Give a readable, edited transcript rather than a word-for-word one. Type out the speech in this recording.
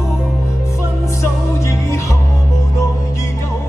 分手以後無奈如舊。